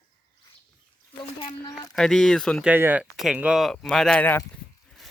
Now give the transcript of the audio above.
ลงแคมป์นะครับ ใครที่สนใจจะแข่งก็มาได้นะครับ